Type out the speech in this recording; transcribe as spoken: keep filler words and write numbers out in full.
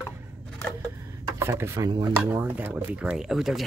If I could find one more, that would be great. Oh, they're